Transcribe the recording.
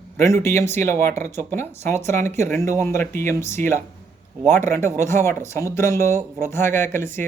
2 టీఎంసీల వాటర్ చొప్పున సంవత్సరానికి 200 టీఎంసీల వాటర్, అంటే వృధా వాటర్, సముద్రంలో వృధాగా కలిసే.